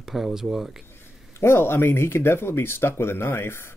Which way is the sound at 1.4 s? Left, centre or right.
Left.